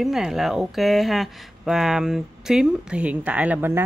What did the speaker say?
Này là ok ha. Và phím thì hiện tại là mình đang.